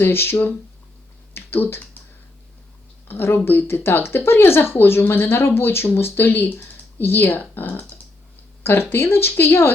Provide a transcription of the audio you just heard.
Що тут робити. Так, тепер я заходжу, у мене на робочому столі є картиночки. Я